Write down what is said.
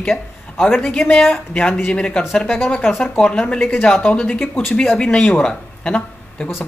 है। अगर देखिए मैं ध्यान दीजिए मेरे कर्सर पे, अगर मैं कर्सर कॉर्नर में लेके जाता हूँ तो देखिए कुछ भी अभी नहीं हो रहा है, है ना। देखो सब।